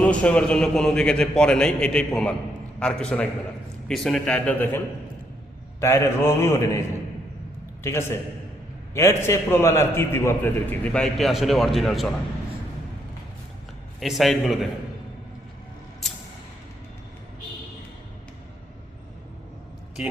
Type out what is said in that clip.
সময়ের জন্য কোনো দিকে যে পড়ে নাই, এটাই প্রমাণ, আর কিছু লাগবে না। পিছনে টায়ারটা দেখেন, টায়ারের রঙই ওঠে নেই, ঠিক আছে। এর চেয়ে প্রমাণ আর কি দিব আপনাদেরকে যে বাইকটি আসলে অরিজিনাল চলা। এই সাইডগুলো দেখেন। কি।